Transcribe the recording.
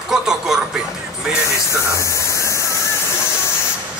Kotokorpi miehistönä.